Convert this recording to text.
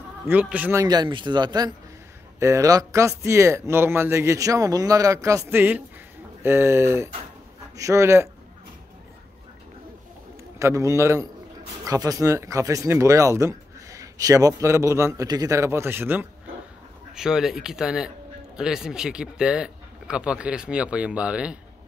Yurt dışından gelmişti zaten. Rakkas diye normalde geçiyor ama bunlar rakkas değil. Şöyle tabi bunların kafesini buraya aldım. Şebapları buradan öteki tarafa taşıdım. Şöyle iki tane resim çekip de kapak resmi yapayım bari.